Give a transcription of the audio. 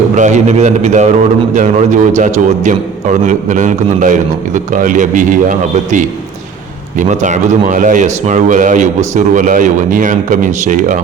ഇബ്രാഹിം നബി തന്റെ പിതാവിനോടും ജനങ്ങളോടും ചോദിച്ച ആ ചോദ്യം അവിടെ നിലനിൽക്കുന്നുണ്ടായിരുന്നു. ഇത് ഖാലി അബിഹി യാ അബത്തി ലിമ തഅബുദു മാ ലാ യസ്മഉ വലാ യുബ്സിറു വലാ യുഗ്നി അൻക മിൻ ശൈഅ.